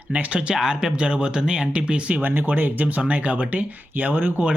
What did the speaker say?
Next వచ్చి RPF జరగబోతుంది, NTPC, ఇవన్నీ కూడా ఎగ్జామ్స్ ఉన్నాయి కాబట్టి ఎవరు కూడా.